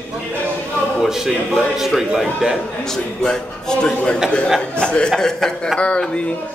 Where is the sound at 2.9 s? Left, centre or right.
Centre.